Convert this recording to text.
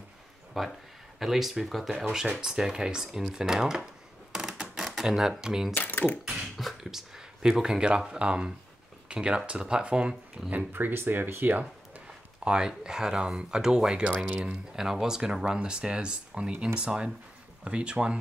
But at least we've got the L-shaped staircase in for now. And that means, oh, oops, people can get up to the platform. And previously over here, I had a doorway going in, and I was going to run the stairs on the inside of each one.